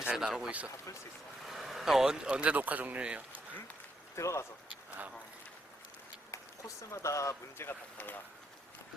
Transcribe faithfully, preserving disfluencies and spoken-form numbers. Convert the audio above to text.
잘 나오고 있어. 다 풀 수 있어. 형 언, 언제 녹화 종료해요? 들어가서. 아. 어. 코스마다 문제가 다 달라.